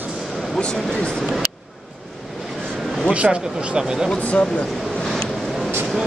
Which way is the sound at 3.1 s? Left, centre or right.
Right.